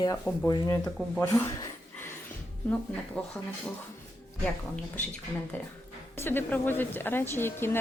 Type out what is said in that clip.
Я обожнюю таку барву. Ну, неплохо, неплохо. Як вам? Напишіть в коментарях. Сюди привозять речі, які не